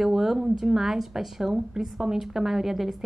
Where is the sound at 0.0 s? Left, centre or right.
Centre.